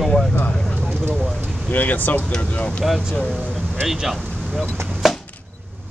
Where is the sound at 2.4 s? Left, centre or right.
Left.